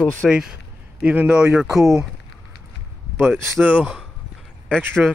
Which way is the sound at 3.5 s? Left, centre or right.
Centre.